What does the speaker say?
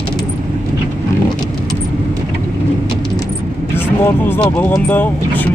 Биздин ордубузда болгондо.